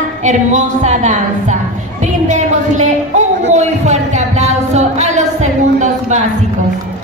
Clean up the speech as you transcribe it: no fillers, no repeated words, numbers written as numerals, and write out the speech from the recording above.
Hermosa danza. Brindémosle un muy fuerte aplauso a los segundos básicos.